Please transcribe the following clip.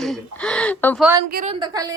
Phone કર્યો ને તો ખાલી.